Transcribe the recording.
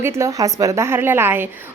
बघितलं, हा स्पर्धा हरलेला आहे.